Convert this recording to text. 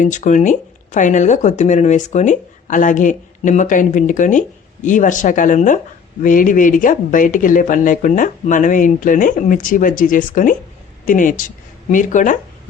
ఉంచుకొని ఫైనల్గా కొత్తిమీరను వేసుకొని అలాగే నిమ్మకాయను పిండుకొని ఈ వర్షాకాలంలో వేడి వేడిగా బయటికి వెళ్ళే పని లేకుండా మనమే ఇంట్లోనే మిర్చి బజ్జీ చేసుకొని తినేయచ్చు. మీరు కూడా.